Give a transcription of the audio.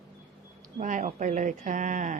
ว่ายออกไปเลยค่ะ